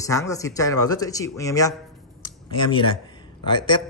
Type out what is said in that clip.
Sáng ra xịt chai vào rất dễ chịu anh em nhé. Anh em nhìn này. Đấy, test.